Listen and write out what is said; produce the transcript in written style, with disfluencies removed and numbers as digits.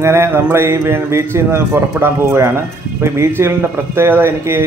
അങ്ങനെ നമ്മൾ ഈ ബീച്ചിൽ നിന്ന് പുറപ്പെടാൻ പോവുകയാണ്. അപ്പോൾ ഈ ബീച്ചുകളുടെ പ്രത്യേകത എനിക്ക്